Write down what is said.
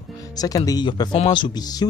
Secondly, your performance will be huge.